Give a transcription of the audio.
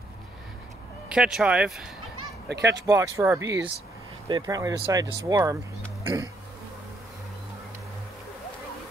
Catch hive, a catch box for our bees. They apparently decided to swarm.